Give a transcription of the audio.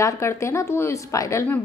करते हैं ना तो वो स्पाइरल में।